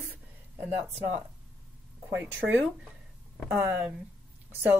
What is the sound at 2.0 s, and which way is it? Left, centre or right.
Speech, right.